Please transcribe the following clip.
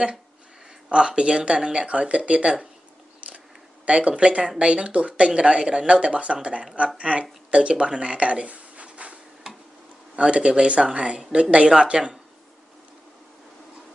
អស់ពីយើងទៅនឹងអ្នកក្រោយគិតទៀតទៅតែកុំភ្លេចថាដីហ្នឹងទោះទិញក៏ដោយអីក៏ដោយនៅតែបោះសង់ដដែលអត់អាចទៅជាបោះនរណាកើតទេឲ្យតែគេវេសង់ហើយដូចដីរដ្ឋចឹង។